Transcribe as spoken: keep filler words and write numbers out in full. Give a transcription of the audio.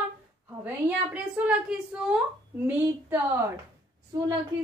હવે અહીંયા આપણે શું લખીશું? મીટર. શું લખીશું?